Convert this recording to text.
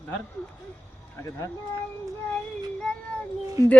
ধর, আগে ধর।